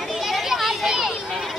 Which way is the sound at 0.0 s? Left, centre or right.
Centre.